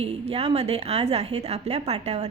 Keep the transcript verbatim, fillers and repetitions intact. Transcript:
यामध्ये आज आहेत आपल्या पाटावर.